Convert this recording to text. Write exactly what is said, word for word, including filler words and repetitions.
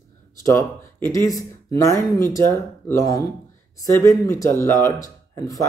Stop. It is nine meter long, seven meter large and five.